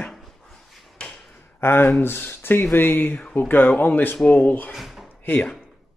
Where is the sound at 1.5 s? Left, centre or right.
Left.